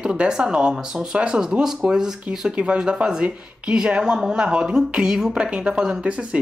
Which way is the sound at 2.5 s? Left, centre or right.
Right.